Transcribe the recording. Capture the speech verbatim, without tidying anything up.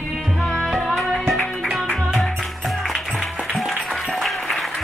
Haraya Namah.